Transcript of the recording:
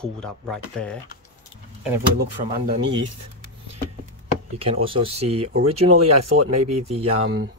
Pulled up right there. And if we look from underneath, you can also see, originally I thought maybe the